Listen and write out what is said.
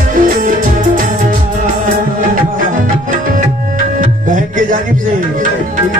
बहन के जानिब से।